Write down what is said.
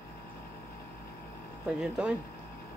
What you doing?